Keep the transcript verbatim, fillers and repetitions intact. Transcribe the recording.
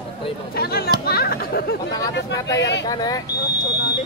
Jangan lah, Pak. Patang atus mete ya regane.